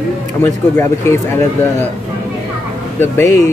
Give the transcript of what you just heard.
I went to go grab a case out of the bay.